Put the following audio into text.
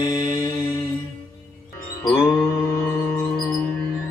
ॐ।